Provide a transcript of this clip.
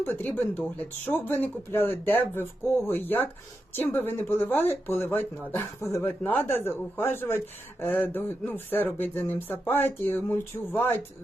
Потрібен догляд. Що б ви не купляли, де б ви, в кого, як, чим би ви не поливали, поливати треба. Поливати треба, ухажувати, ну, все робити за ним, сапати, мульчувати.